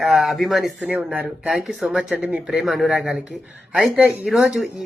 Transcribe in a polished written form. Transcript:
అభిమానిస్తూనే ఉన్నారు. Thank you so much అండి మీ ప్రేమ అనురాగాలకి. అయితే ఈరోజు ఈ